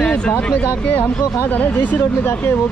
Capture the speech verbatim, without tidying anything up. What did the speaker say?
बाद में जाके हमको कहाँ जाना है, जेसी रोड में जाके वो।